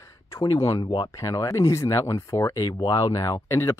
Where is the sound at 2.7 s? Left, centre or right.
Left.